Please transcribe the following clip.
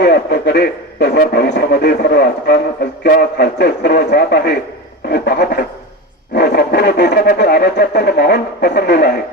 आपल्याकडे. त्याच्या भविष्यामध्ये सर्व राजकारण किंवा खालचे सर्व जात आहे. तुम्ही पाहत आहे, संपूर्ण देशामध्ये अराजकतेचा माहोल पसरलेला आहे.